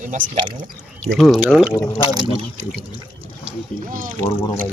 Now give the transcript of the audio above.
এই মাছ কি ডালবে না? হুম, জানো না? বড় বড়।